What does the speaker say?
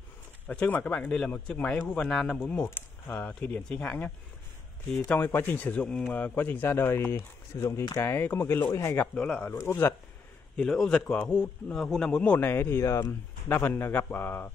Ở trước mặt các bạn đây là một chiếc máy Husqvarna 541 Thụy Điển chính hãng nhé. Thì trong cái quá trình sử dụng, quá trình ra đời thì sử dụng thì có một cái lỗi hay gặp đó là ở lỗi ốp giật. Thì lỗi ốp giật của Hu 541 này thì đa phần là gặp ở.